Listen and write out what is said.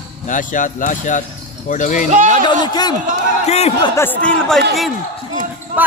Last shot for the win. Nagaw ni Kim. Kim, what a steal by Kim.